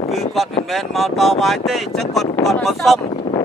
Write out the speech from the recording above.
គឺគាត់មិនមែនមកតវ៉ាទេអញ្ចឹងគាត់មកសុំ។